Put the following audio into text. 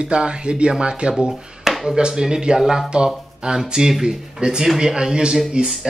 HDMI cable. Obviously, you need your laptop and TV. The TV I'm using is